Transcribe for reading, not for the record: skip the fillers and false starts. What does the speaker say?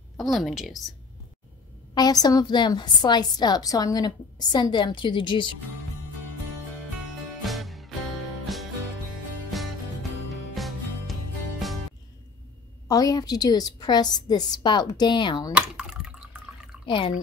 of lemon juice. I have some of them sliced up, so I'm going to send them through the juicer. All you have to do is press this spout down and